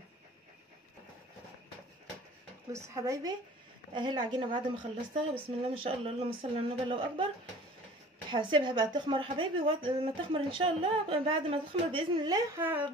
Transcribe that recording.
بص حبايبي اهي العجينة بعد ما خلصتها، بسم الله ما شاء الله، اللهم صل على النبي، الله أكبر. هسيبها بقى تخمر حبايبي، وبعد ما تخمر ان شاء الله، بعد ما تخمر بإذن الله.